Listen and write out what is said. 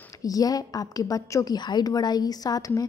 यह आपके बच्चों की हाइट बढ़ाएगी, साथ में।